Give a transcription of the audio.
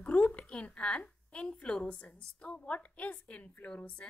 Grouped in an inflorescence. तो what is inflorescence?